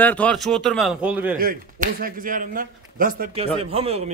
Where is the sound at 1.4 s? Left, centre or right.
Right.